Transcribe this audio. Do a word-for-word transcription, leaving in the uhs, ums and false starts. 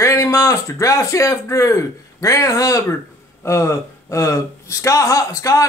Granny Monster, Drive Chef Drew, Grant Hubbard, uh, uh, Scott Scott.